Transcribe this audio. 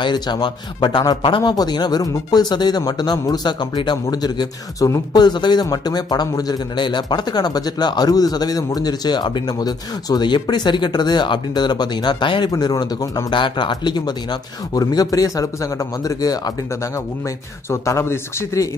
ஆயிருச்சாமா. But ஆனால் படமா பார்த்தீங்கன்னா வெறும் 30% மட்டும்தான் முழுசா கம்ப்ளீட்டா முடிஞ்சிருக்கு. ஸோ 30% மட்டுமே படம் முடிஞ்சிருக்க நிலையில படத்துக்கான பட்ஜெட்ல 60% முடிஞ்சிருச்சு அப்படின்னும் போது ஸோ இதை எப்படி சரி கட்டுறது அப்படின்றதுல பார்த்தீங்கன்னா தயாரிப்பு நிறுவனத்துக்கும் நம்ம டேரக்டர் அட்லிக்கும் பார்த்தீங்கன்னா ஒரு மிகப்பெரிய சலுப்பு சங்கடம் வந்திருக்கு அப்படின்றதாங்க உண்மை. ஸோ தளபதி 63.